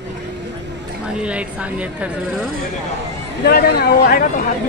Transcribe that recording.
మళ్ళీ lights on చేస్తారు చూడు.